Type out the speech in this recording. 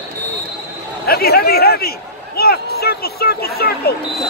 Heavy, heavy, heavy. Walk, circle, circle, circle.